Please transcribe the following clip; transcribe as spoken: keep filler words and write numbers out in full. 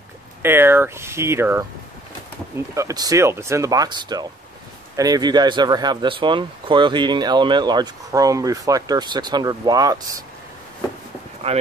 Air heater. It's sealed. It's in the box still. Any of you guys ever have this one? Coil heating element, large chrome reflector, six hundred watts. I mean,